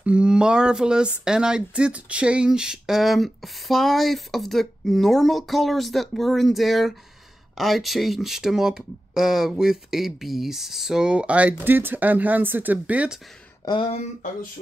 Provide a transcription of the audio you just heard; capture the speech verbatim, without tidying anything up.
Marvelous. And I did change um, five of the normal colors that were in there. I changed them up uh, with A Bs. So I did enhance it a bit. Um, I will show.